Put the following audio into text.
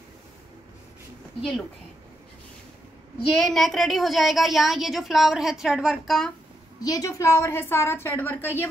ये लुक है, ये नेक रेडी हो जाएगा। यहाँ ये जो फ्लावर है थ्रेड वर्क का, ये जो फ्लावर है सारा थ्रेड वर्क का, ये।